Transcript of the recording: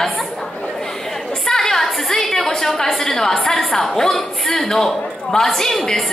さあ、では続いてご紹介するのはサルサオン2のマジンベス。